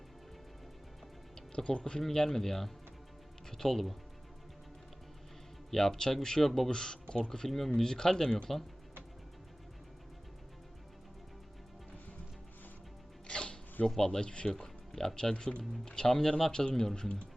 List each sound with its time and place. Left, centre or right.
1.4 s speech: left
2.0 s speech: centre
5.7 s speech: centre
13.2 s music: left
13.8 s speech: centre